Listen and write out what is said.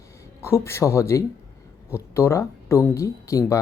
খুব সহজেই উত্তরা, টঙ্গী কিংবা।